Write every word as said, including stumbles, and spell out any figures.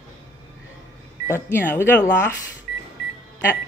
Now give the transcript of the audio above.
But, you know, we gotta laugh at